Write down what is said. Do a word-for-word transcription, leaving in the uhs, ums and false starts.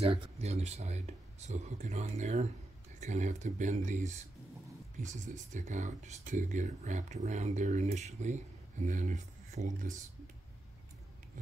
Exactly the other side. So hook it on there. I kind of have to bend these pieces that stick out just to get it wrapped around there initially, and then I fold this.